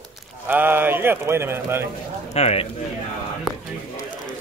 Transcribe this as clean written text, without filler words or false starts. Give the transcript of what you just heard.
You're gonna have to wait a minute, buddy. Alright.